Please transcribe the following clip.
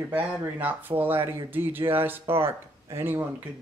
Your battery not fall out of your DJI Spark. Anyone could.